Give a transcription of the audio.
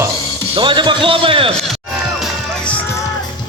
Давайте похлопаем!